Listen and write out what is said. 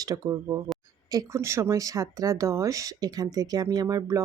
করব। এখন সময় 7:10। এখান থেকে আমি আমার ব্লগ।